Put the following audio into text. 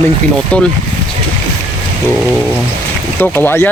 Aming pinutol. So, ito kawayan.